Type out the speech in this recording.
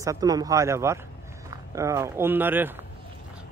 Sattım ama hala var. Onları.